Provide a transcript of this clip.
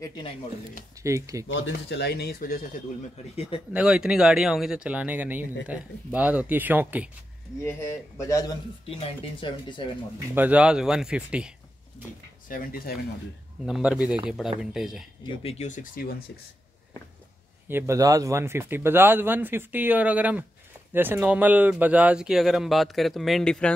89 model है। ठीक ठीक। बहुत दिन से चलाई नहीं, इस वजह से ऐसे धूल में खड़ी है। देखो इतनी गाड़ियाँ होंगी तो चलाने का नहीं मिलता है, बात होती है शौक की। ये है बजाज 150 1977 मॉडल। बजाज 150 जी, 77 मॉडल। नंबर भी देखिए बड़ा विंटेज है, UPQ 616। ये बजाज 150, बजाज 150। और अगर हम जैसे नॉर्मल बजाज की अगर हम बात करें तो मेन डिफरेंस।